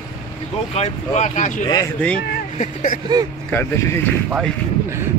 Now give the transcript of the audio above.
Ficou o cão, ficou a caixa. Merda, hein? O cara deixa a gente em paz.